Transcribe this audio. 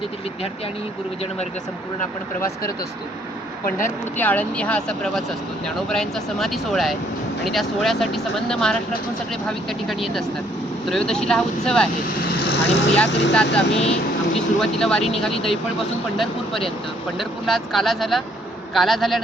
येथील विद्यार्थी आणि गुरुजन वर्ग संपूर्ण आपण प्रवास करत असतो. पंढरपूर ते आळंदी हा असा प्रवास असतो. ज्ञानोबारायांचा समाधी सोहळा आहे आणि त्या सोहळ्यासाठी संबंध महाराष्ट्रातून सगळे भाविक त्या ठिकाणी येत असतात. त्रयोदशीला हा उत्सव आहे आणि मग याकरिता आज आम्ही आमची सुरुवातीला वारी निघाली दहिफळपासून पंढरपूरपर्यंत. पंढरपूरला आज काला झाला. काला झाल्यानंतर.